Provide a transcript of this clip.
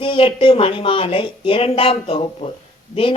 8 மணிமாலை இரண்டாம் தொகுப்பு.